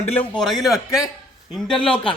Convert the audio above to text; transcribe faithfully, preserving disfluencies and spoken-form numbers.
ഫ്രണ്ടിലും പുറകിലും ഒക്കെ ഇന്റർലോക്കാണ്.